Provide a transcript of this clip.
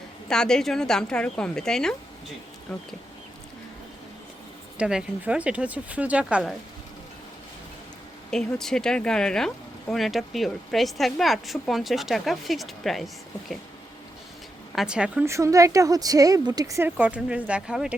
তাদের জন্য দামটা আরও কমবে, তাই না? জি। ওকে, এটা দেখেন ফার্স্ট, এটা হচ্ছে ফ্রুজা কালার। এই হচ্ছে এটার গারারা, ওনাটা পিওর। প্রাইস থাকবে 850 টাকা, fixed price. ওকে, আচ্ছা, এখন সুন্দর একটা হচ্ছে বুটিক্সের কটন ড্রেস দেখাবো। এটা।